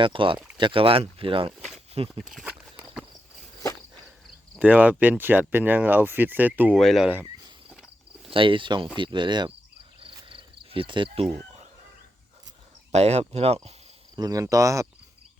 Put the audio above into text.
ขอบจักรวาลพี่น้อง แต่ว่าเป็นเขียดเป็นหยังเอาฟิตใส่ตู้ไว้แล้วนะครับ ใส่ช่องฟิตไว้เลยครับ ฟิตใส่ตู้ ไปครับพี่น้อง ลุ้นกันต่อครับ